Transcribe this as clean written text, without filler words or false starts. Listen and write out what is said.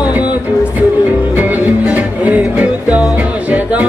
Et pourtant j'ai.